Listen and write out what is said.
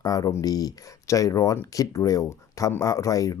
อารมณ์ดี ใจร้อนคิดเร็วทำอะไร